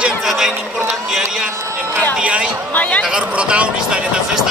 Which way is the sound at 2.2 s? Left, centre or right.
Centre.